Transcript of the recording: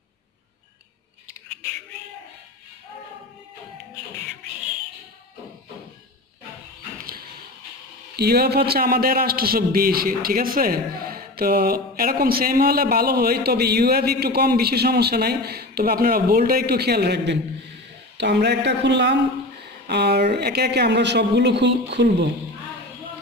UF হচ্ছে আমাদের 820, ঠিক আছে? তো এরকম সেম হলে ভালো হয়, তবে ইউএফ একটু কম বেশি সমস্যা নাই, তবে আপনারা বোল্টটা একটু খেয়াল রাখবেন। তো আমরা একটা খুললাম, আর একে একে আমরা সবগুলো খুলবো।